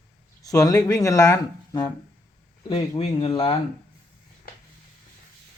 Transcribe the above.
ส่วนเลขวิ่งเงินล้านนะครับ เลขวิ่งเงินล้าน